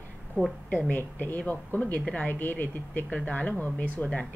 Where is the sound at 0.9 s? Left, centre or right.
Left.